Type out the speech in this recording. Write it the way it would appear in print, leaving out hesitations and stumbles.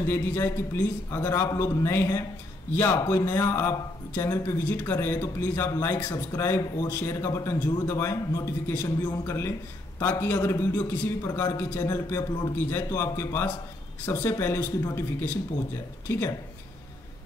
दे दी जाए कि प्लीज़ अगर आप लोग नए हैं या कोई नया आप चैनल पे विजिट कर रहे हैं तो प्लीज़ आप लाइक, सब्सक्राइब और शेयर का बटन जरूर दबाएं, नोटिफिकेशन भी ऑन कर लें, ताकि अगर वीडियो किसी भी प्रकार की चैनल पे अपलोड की जाए तो आपके पास सबसे पहले उसकी नोटिफिकेशन पहुंच जाए। ठीक है।